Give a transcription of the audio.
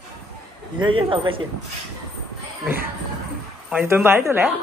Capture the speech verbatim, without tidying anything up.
ये ये सावकाश ये. म्हणजे तुम्ही बाहेर ठेवलाय.